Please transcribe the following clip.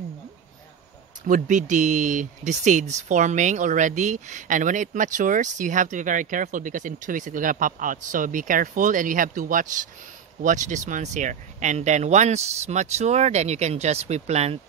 Would be the seeds forming already, and when it matures, you have to be very careful because in 2 weeks it's gonna pop out. So be careful, and you have to watch these ones here. And then once mature, then you can just replant.